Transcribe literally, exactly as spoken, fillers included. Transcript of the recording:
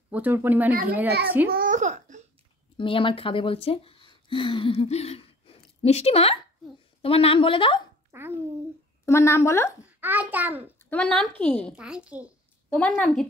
প্রচুর পরিমাণে ঘেমে যাচ্ছি। মেয়ে আমার খাবে বলছে। মিষ্টি মা, তোমার নাম বলে দাও। তোমার নাম বলো। তোমার নাম কি? তোমার নাম কি?